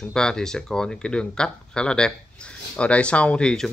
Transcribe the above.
Chúng ta thì sẽ có những cái đường cắt khá là đẹp. Ở đáy sau thì chúng